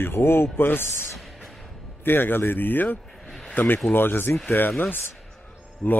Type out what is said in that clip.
Roupas, tem a galeria, também com lojas internas.